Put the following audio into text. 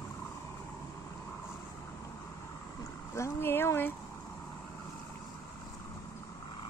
Lah ngeong eh.